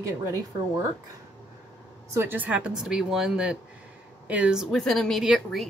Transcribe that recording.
Get ready for work. So it just happens to be one that is within immediate reach.